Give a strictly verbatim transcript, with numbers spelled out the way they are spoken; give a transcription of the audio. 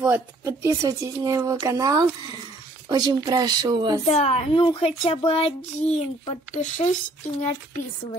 Вот, подписывайтесь на его канал. Очень прошу вас. Да, ну хотя бы один. Подпишись и не отписывайся.